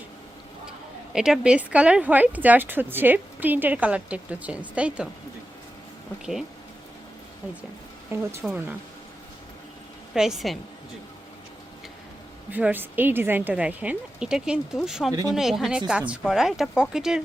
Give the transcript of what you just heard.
এটা base colour white, just হচ্ছে প্রিন্টের কালারটা একটু চেঞ্জ, তাই তো? জি। ওকে, এই যে এ হচ্ছে ওড়না, প্রাইস সেম। জি। ভিউয়ার্স, এই ডিজাইনটা দেখেন, এটা কিন্তু সম্পূর্ণ এখানে কাজ করা, এটা পকেটের।